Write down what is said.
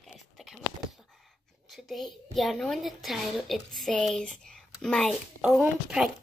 Guys, the camera is today, y'all know in the title it says my own.